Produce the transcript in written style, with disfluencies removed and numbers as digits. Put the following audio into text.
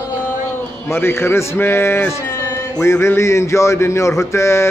Merry Christmas. We really enjoyed in your hotel.